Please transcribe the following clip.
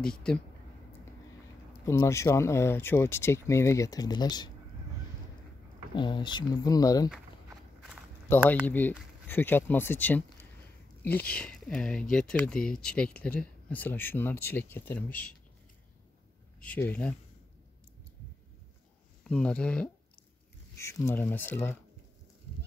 Diktim. Bunlar şu an çoğu çiçek meyve getirdiler. Şimdi bunların daha iyi bir kök atması için ilk getirdiği çilekleri, mesela şunlar çilek getirmiş. Şöyle. Bunları, şunlara mesela.